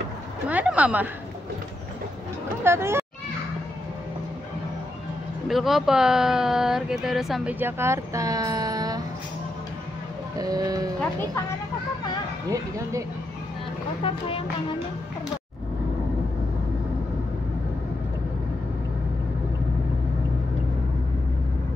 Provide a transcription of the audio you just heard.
Mana Mama? Kok nggak kelihatan? Ambil koper, kita udah sampai Jakarta. Tapi tangannya kotor, Mak. Dek, jangan, Dek. Kotor sayang tangannya.